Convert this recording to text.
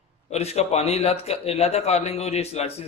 और इसका पानी अलहदा कर लेंगे और ये स्लाइसेस।